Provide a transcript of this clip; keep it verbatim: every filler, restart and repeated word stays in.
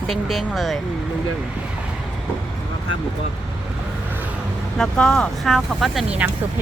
เด้งๆเลย อืมเด้งๆแล้วข้าวหมูกรอบ แล้วก็ข้าวเขาก็จะมีน้ำซุปให้